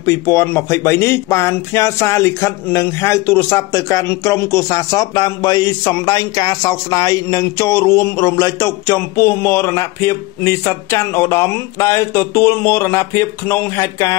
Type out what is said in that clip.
2023នេះ បានផ្ញើសារលិខិតនិងហៅទូរស័ព្ទទៅកាន់ក្រុមគ្រួសារសព ដើម្បីសម្ដែងការសោកស្ដាយនិងចូលរួមរំលែកទុក្ខចំពោះមរណភាពនិស្សិតច័ន្ទឧត្តម ដែលទទួលមរណភាពក្នុងហេតុការណ៍។